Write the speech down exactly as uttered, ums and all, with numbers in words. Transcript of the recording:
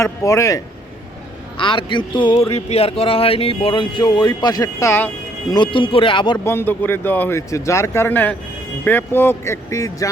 পরে আর কিন্তু রিপেয়ার করা হয়নি, বরঞ্চ ওই পাশেরটা নতুন করে আবার বন্ধ করে দেওয়া হয়েছে, যার কারণে ব্যাপক একটি।